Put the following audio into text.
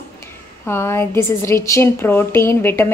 This is rich in protein, vitamin.